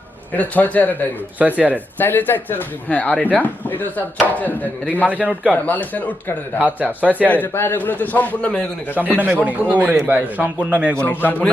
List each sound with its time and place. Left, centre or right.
0.3 s a man's voice: centre
1.4 s a man's voice: centre
2.0 s a man's voice: left
6.6 s a man's voice: centre
7.3 s a man's voice: left
9.1 s a man's voice: right
11.0 s a man's voice: left